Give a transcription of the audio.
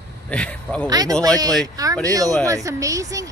Probably more likely. Our meal was amazing.